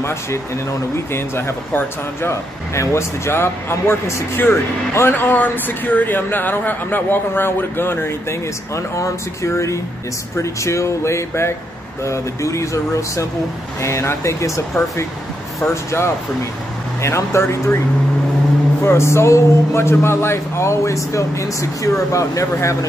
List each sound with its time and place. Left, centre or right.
0.0 s speech: left
2.7 s speech: left
5.1 s a man's voice: left
15.6 s speech: left
18.8 s a man's voice: left